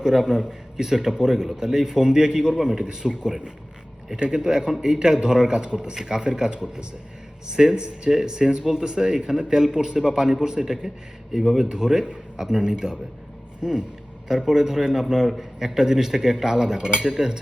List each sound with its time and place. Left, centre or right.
0.0 s speech: centre
11.7 s speech: right